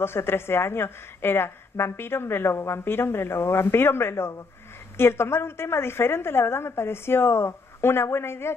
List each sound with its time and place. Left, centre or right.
0.0 s a woman's voice: left